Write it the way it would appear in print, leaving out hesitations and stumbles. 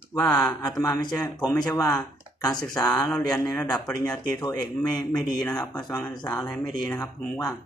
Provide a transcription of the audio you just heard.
ว่าอาตมาไม่ใช่ผมไม่ใช่ว่าการศึกษาเราเรียนในระดับปริญญาตรีโทเอกไม่ดีนะครับกระทรวงการศึกษาอะไรไม่ดีนะครับ ผมว่า